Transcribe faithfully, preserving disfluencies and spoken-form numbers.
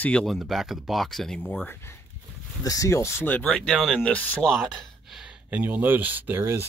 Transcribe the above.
Seal in the back of the box anymore. The seal slid right down in this slot, and you'll notice there is